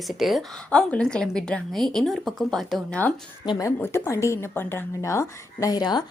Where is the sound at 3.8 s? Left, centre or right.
Left.